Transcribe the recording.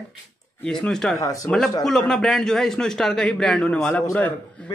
ये snow star, हाँ, मतलब कुल अपना ब्रांड जो है स्नो स्टार का ही ब्रांड होने वाला पूरा।